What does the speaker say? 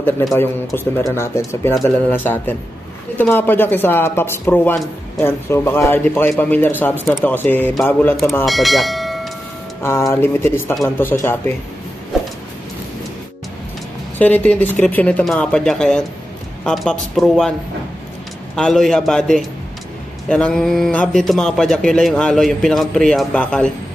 Order nito yung customer na natin. So pinadala na lang sa atin. Ito mga padyak is Pops Pro 1. Ayan. So baka hindi pa kayo familiar sa hubs na to kasi bago lang to mga padyak. Limited stock lang to sa Shopee. So ito yung description nito mga padyak. Ayan. Pops Pro 1 Alloy Hub Body. Yan ang hub nito mga padyak, yun lang yung alloy, yung pinaka pre hub bakal.